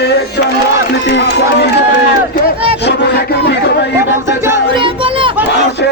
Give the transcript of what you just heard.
একজন রাজনীতিক কর্মী হিসাবে শুধু একটি কথাই বলতে চাই, মানুষের।